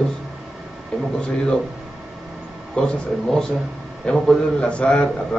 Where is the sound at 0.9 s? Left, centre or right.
Centre.